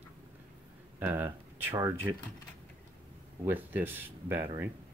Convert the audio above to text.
Charge it with this battery.